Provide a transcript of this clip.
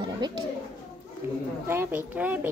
Rabbit, rabbit, rabbit.